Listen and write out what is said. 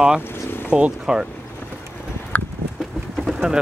Locked pulled cart. Hello.